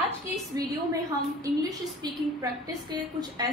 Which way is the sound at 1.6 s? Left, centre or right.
Centre.